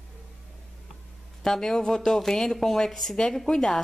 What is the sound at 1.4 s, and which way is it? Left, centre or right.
Speech, centre.